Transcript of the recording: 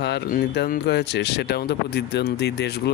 হার নির্ধারণ করেছে, সেটা আমাদের প্রতিদ্বন্দ্বী দেশগুলো।